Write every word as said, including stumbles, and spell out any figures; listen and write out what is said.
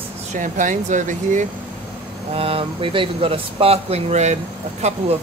Champagnes over here. Um, we've even got a sparkling red, a couple of